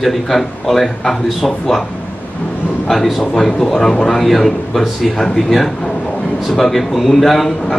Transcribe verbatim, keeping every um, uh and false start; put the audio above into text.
Dijadikan oleh ahli sofwah. Ahli sofwah itu orang-orang yang bersih hatinya sebagai pengundang.